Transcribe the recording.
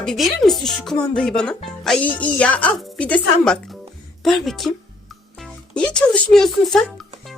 Bir verir misin şu kumandayı bana? Ay iyi, iyi ya, al bir de sen bak. Ver bakayım. Niye çalışmıyorsun sen?